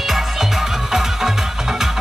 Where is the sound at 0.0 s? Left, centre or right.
Centre.